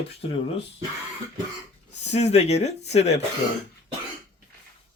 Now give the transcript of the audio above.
Yapıştırıyoruz. Siz de gelin, size de yapıştıralım.